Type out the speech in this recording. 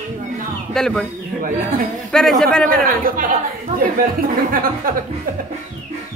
Dale, pues. Espérense, espérense, espérense.